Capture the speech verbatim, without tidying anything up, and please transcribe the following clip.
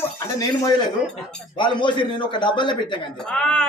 అంటే నేను మోయలేదు, వాళ్ళు మోసిరు. నేను ఒక డబ్బాలో పెట్టాను అంతే. ఆ.